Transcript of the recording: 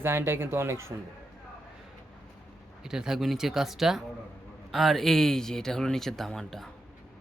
ডিজাইনটা কিন্তু অনেক সুন্দর। এটা থাকবে নিচের কাজটা, আর এই যে এটা হলো নিচের দামানটা।